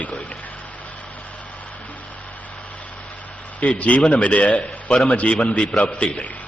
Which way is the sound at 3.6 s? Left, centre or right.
Left.